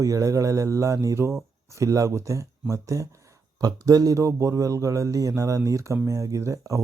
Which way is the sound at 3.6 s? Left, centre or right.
Right.